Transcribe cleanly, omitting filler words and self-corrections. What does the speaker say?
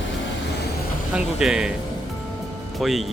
한국에 거의.